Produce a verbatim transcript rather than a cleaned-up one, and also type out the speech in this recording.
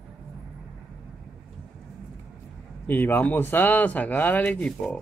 Y vamos a sacar al equipo.